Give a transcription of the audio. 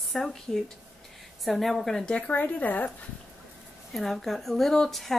So cute. So now we're going to decorate it up. And I've got a little